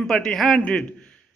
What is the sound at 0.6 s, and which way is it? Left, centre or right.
Speech, centre.